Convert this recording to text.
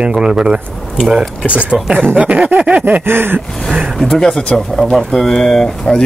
Bien con el verde. ¿Qué es esto? ¿Y tú qué has hecho? Aparte de allí.